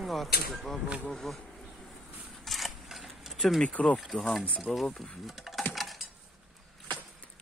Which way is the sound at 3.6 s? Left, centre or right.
Left.